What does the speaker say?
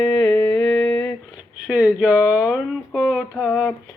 সেজন কোথা?